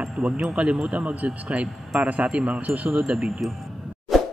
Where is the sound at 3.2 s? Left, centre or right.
Centre.